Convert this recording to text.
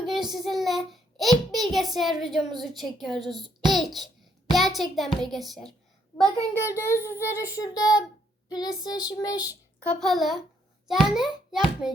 Bugün sizinle ilk bilgisayar videomuzu çekiyoruz. İlk. Gerçekten bilgisayar. Bakın, gördüğünüz üzere şurada PlayStation 5 kapalı. Yani yapmayacağım.